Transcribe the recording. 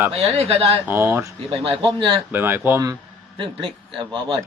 ใบอะไรก็ได้ อ๋อ ที่ใบไม้คว่ำเนี่ย ใบไม้คว่ำ ซึ่งพลิกว่า